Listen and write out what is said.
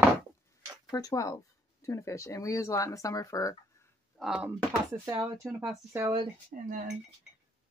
For 12 tuna fish. And we use a lot in the summer for pasta salad, tuna pasta salad, and then